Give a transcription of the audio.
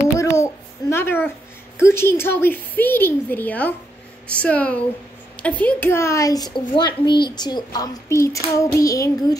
Another Goochie and Toby feeding video. So, if you guys want me to feed Toby and Gucci.